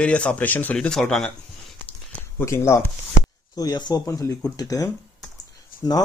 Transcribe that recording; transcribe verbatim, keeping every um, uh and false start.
Various operation சொல்லிட்டு சொல்கிறாங்க. ஓகேங்களா? So F open சொல்லி கொடுத்துட்டு நான்.